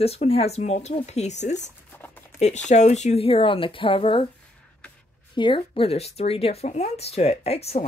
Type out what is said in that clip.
This one has multiple pieces. It shows you here on the cover here where there's three different ones to it. Excellent.